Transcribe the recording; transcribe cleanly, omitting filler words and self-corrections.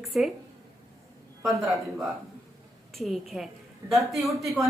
से 15 दिन बाद। ठीक है। डरती उठती।